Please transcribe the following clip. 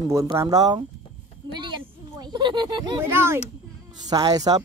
9 5ដង 1លាន100 40។